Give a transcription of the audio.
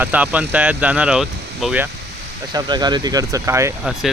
आता आपण तळ्यात जाणार आहोत, बघूया कशा प्रकारे तिकडचं काय असेल.